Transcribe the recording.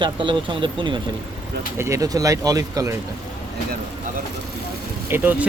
চারতলা হচ্ছে আমাদের পূর্ণিমা শাড়ি। এই যে এটা হচ্ছে light olive colour, এটা হচ্ছে।